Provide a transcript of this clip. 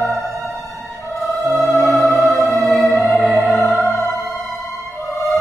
(no speech)